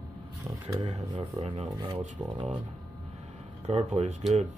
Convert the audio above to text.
Okay, enough right now. Now what's going on? Card play is good.